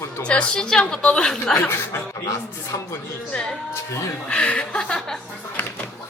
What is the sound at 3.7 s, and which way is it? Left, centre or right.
Speech, left.